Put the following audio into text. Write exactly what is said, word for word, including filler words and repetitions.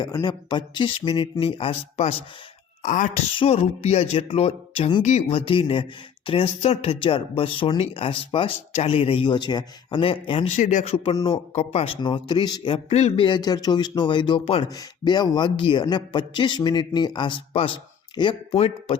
અને પચીસ મિનિટની આસપાસ આઠસો રૂપિયા જેટલો જંગી વધીને ત્રેસઠ હજાર બસોની આસપાસ ચાલી રહ્યો છે. અને એનસીડેક્સ ઉપરનો કપાસનો ત્રીસ એપ્રિલ બે હજાર ચોવીસનો વાયદો પણ બે વાગ્યે અને પચીસ મિનિટની આસપાસ એક પોઈન્ટ.